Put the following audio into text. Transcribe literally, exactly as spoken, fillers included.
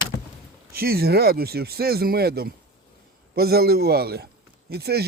шість градусів, все з медом позаливали. І це.